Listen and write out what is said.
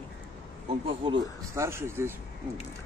Он, походу, старший здесь. Ну,